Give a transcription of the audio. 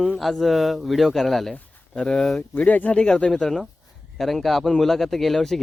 आज व्हिडिओ करायला आलो आहे. तर व्हिडिओ याच्यासाठी करतोय मित्रांनो, कारण का आपण मुलाखत गेल्या वर्षी.